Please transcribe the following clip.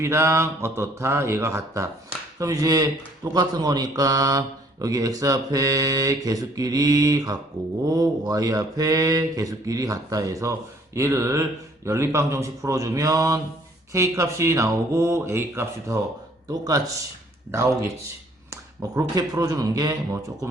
10이랑 어떻다? 얘가 같다. 그럼 이제 똑같은 거니까 여기 x 앞에 개수끼리 같고 y 앞에 개수끼리 같다 해서 얘를 연립방정식 풀어주면 k 값이 나오고 a 값이 더 똑같이 나오겠지. 뭐 그렇게 풀어주는 게 뭐 조금.